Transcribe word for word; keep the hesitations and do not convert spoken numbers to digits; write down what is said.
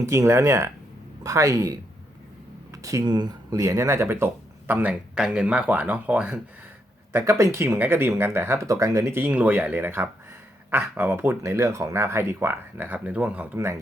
ริงๆแล้วเนี่ยไพ่ คิงเหรียญเนี่ยน่าจะไปตกตำแหน่งการเงินมากกว่าเนาะเพราะ แต่ก็เป็นคิงเหมือนกันก็ดีเหมือนกันแต่ถ้าไปตกการเงินนี่จะยิ่งรวยใหญ่เลยนะครับ อ่ะเรามาพูดในเรื่องของหน้าไพ่ดีกว่านะครับในเรื่องของตำแหน่ง